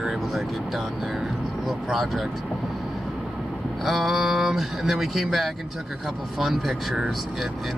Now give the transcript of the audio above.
Were able to get done there. A little project. And then we came back and took a couple fun pictures in